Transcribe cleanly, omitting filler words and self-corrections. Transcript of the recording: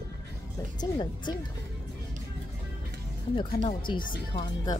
冷静冷静，还没有看到我自己喜欢的。